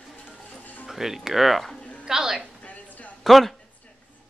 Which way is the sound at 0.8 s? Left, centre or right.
Centre.